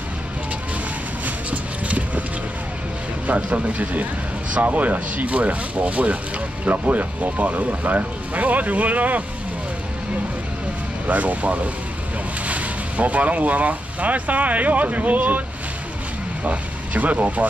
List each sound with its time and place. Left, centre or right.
1.2 s a sound: right
3.3 s speech: right
11.1 s speech: right
16.4 s speech: right